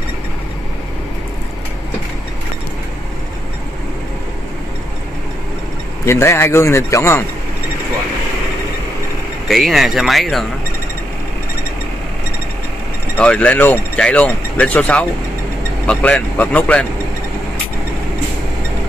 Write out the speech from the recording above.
Nhìn thấy hai gương thì chuẩn không? Kỹ nè, xe máy rồi. Rồi lên luôn, chạy luôn, lên số 6. Bật lên, bật nút lên.